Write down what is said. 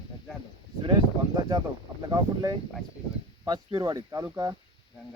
जाधव. सुरेश भामदास जाधव. आपलं गाव कुठलं आहे? पाचपीरवाडी. पाचपीरवाडी, तालुका? गंगा.